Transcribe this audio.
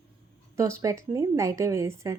దోశ బ్యాటర్ని నైటే వేసాను.